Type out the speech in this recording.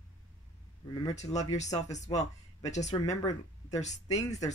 Remember to love yourself as well. But just remember, there's